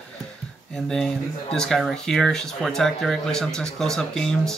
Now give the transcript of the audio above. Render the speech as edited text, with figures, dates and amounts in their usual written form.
And then this guy right here is just for attack directly, sometimes close up games.